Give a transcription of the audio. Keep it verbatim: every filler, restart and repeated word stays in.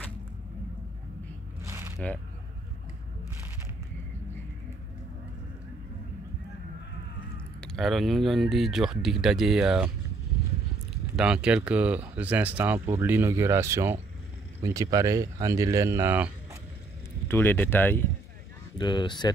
Ouais. Alors ñu ngi leen di jox dig daje dans quelques instants pour l'inauguration. Buñ ci paree, andi leen tous les détails de cette.